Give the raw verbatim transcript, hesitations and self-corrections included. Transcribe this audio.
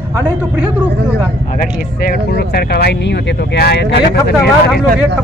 और नहीं तो बृहद रूप होगा। अगर इससे अगर पूर्ण रूप से कार्रवाई नहीं होती तो क्या है? एक हफ्ता बाद हम लोग एक।